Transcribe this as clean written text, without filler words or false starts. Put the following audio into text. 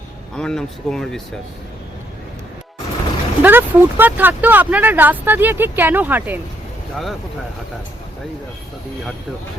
আমার নাম সুকুমার বিশ্বাস। দাদা, ফুটপাত থাকতেও আপনারা রাস্তা দিয়ে ঠিক কেন হাঁটেন? জায়গা কোথায় হাঁটার, তাই রাস্তা দিয়ে হাঁটতে হচ্ছে।